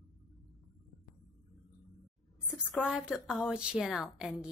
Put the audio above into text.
Subscribe to our channel and